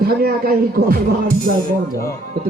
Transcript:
আমি একাই করবো আর কি আর করবো?